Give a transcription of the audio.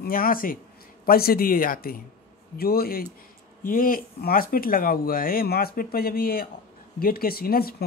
यहाँ से पल्स दिए जाते हैं। जो ये मॉसफेट लगा हुआ है, मॉसफेट पर जब ये गेट के सिग्नल्स।